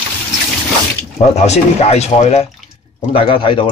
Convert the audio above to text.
好，頭先啲芥菜咧，咁大家睇到。